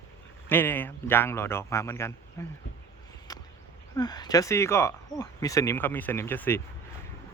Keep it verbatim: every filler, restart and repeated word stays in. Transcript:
นี่นี่ครับยางหล่อดอกมาเหมือนกัน เชสซีก็โอ้มีสนิมครับมีสนิมเชสซี